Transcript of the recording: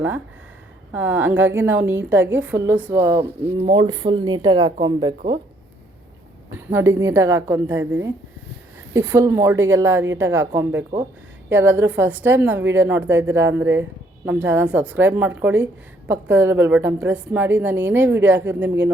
ಹಂಗಾಗಿ ನಾವು ನೀಟಾಗಿ full mould full ನೀಟಾಗಿ ಹಾಕ್ಕೊಬೇಕು. ನೋಡಿ, ಈಗ ನೀಟಾಗಿ ಹಾಕ್ಕೊತಾ ಇದ್ದೀನಿ. ಈಗ ಫುಲ್ ಮೋಲ್ಡಿಗೆಲ್ಲ ನೀಟಾಗಿ ಹಾಕ್ಕೊಬೇಕು. ಯಾರಾದರೂ ಫಸ್ಟ್ ಟೈಮ್ ನಮ್ಮ ವೀಡಿಯೋ ನೋಡ್ತಾ ಇದ್ದೀರಾ ಅಂದರೆ ನಮ್ಮ ಚಾನಲ್ ಸಬ್ಸ್ಕ್ರೈಬ್ ಮಾಡ್ಕೊಳ್ಳಿ, ಪಕ್ಕದಲ್ಲಿ bell button press ಮಾಡಿ. ನಾನು ಏನೇ ವೀಡಿಯೋ ಹಾಕಿದ್ರೆ ನಿಮಗೆ.